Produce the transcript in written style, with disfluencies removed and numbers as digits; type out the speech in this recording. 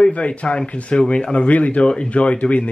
Very, very time consuming, and I really don't enjoy doing